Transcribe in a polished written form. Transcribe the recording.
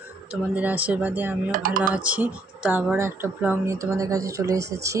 তোমাদের আশীর্বাদে আমিও ভালো আছি। তো আবার একটা ব্লগ নিয়ে তোমাদের কাছে চলে এসেছি।